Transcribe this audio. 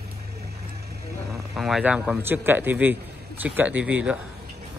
Đó, và ngoài ra còn một chiếc kệ tivi, chiếc kệ tivi nữa.